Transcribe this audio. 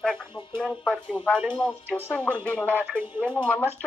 Dacă nu plâng, parcă îmi pare, nu știu, singur din lacrimi, nu mă.